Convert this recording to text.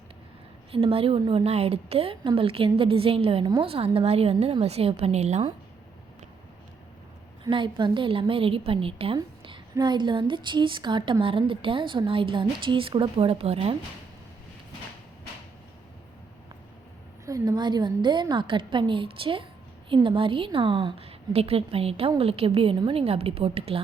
இந்த மாதிரி ஒன்று ஒன்றா எடுத்து நம்மளுக்கு எந்த டிசைனில் வேணுமோ ஸோ அந்த மாதிரி வந்து நம்ம சேவ் பண்ணிடலாம். நான் இப்போ வந்து எல்லாமே ரெடி பண்ணிட்டேன். நான் இதில் வந்து சீஸ் காட்ட மறந்துட்டேன். ஸோ நான் இதில் வந்து சீஸ் கூட போட போகிறேன். ஸோ இந்த மாதிரி வந்து நான் கட் பண்ணி வச்சு இந்த மாதிரி நான் டெக்கரேட் பண்ணிட்டேன். உங்களுக்கு எப்படி வேணுமோ நீங்கள் அப்படி போட்டுக்கலாம்.